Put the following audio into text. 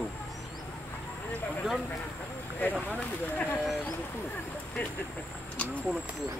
Om John, mana juga Pulut. Pulut.